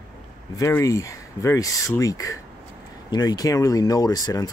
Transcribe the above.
Very, very sleek. You know, you can't really notice it until